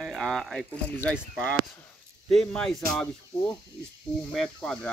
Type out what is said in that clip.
A economizar espaço, ter mais aves por metro quadrado.